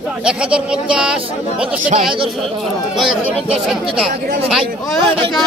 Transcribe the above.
1050 50 টাকা, 1100 1050 60 টাকা, 60।